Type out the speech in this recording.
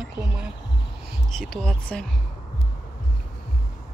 Знакомая ситуация.